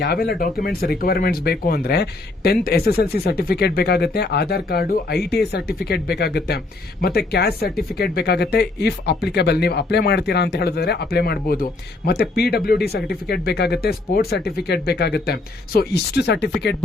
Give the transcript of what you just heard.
ಯಾವೆಲ್ಲ documents requirements ಬೇಕು ಅಂದರೆ 10th SSLC certificate ಬೇಕಾಗುತ್ತೆ, ಆಧಾರ್ card, ITI certificate ಬೇಕಾಗುತ್ತೆ, ಮತ್ತೆ ಕ್ಯಾಸ್ಟ್ ಸರ್ಟಿಫಿಕೇಟ್ ಬೇಕಾಗುತ್ತೆ if applicable. ನೀವು ಅಪ್ಲೈ ಮಾಡ್ತೀರಾ ಅಂತ ಹೇಳಿದ್ರೆ ಅಪ್ಲೈ ಮಾಡ್ಬೋದು. ಮತ್ತೆ PWD certificate ಬೇಕಾಗುತ್ತೆ, ಸ್ಪೋರ್ಟ್ಸ್ ಸರ್ಟಿಫಿಕೇಟ್ ಬೇಕಾಗುತ್ತೆ. ಸೊ ಇಷ್ಟು ಸರ್ಟಿಫಿಕೇಟ್.